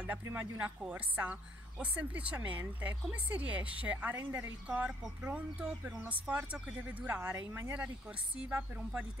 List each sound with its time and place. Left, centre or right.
0.0 s a woman's voice: centre